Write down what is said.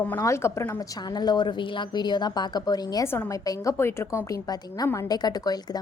ரொம்ப நாளுக்கு அப்புறம் நம்ம சேனலில் ஒரு வீலாக் வீடியோ தான் பார்க்க போகிறீங்க. ஸோ நம்ம இப்போ எங்கே போயிட்டுருக்கோம் அப்படின்னு பார்த்தீங்கன்னா மண்டைக்காட்டு கோயிலுக்கு தான்.